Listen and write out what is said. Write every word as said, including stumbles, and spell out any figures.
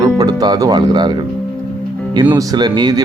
பொருட்படுத்தாது வாழ்கிறார்கள். இன்னும் சில நீதி.